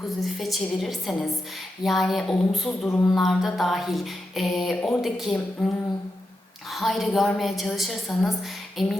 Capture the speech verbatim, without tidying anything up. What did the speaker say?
Pozitife çevirirseniz, yani olumsuz durumlarda dahil e, oradaki hmm, hayrı görmeye çalışırsanız emin.